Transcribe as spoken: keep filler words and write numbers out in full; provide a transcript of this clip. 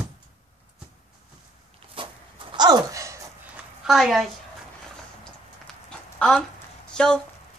Oh, hi guys. Um, so.